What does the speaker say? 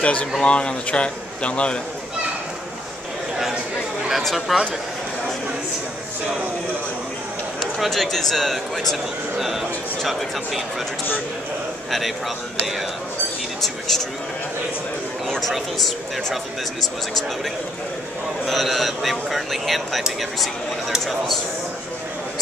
Doesn't belong on the truck, don't load it. And that's our project. The project is quite simple. Chocolate company in Fredericksburg had a problem. They needed to extrude more truffles. Their truffle business was exploding, but they were currently hand piping every single one of their truffles.